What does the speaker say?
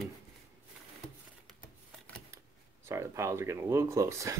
Sorry, the piles are getting a little close.